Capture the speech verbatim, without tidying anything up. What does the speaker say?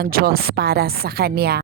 Diyos para sa kanya.